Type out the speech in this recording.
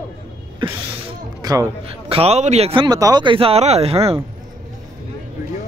खाओ खाओ, रिएक्शन बताओ कैसा आ रहा है। हाँ।